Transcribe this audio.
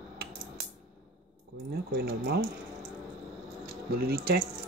Koinnya koin normal, boleh dicek.